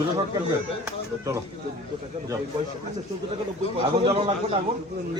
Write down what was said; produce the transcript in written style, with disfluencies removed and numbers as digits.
চলো, আগুন জ্বালানো লাগবে না? আগুন।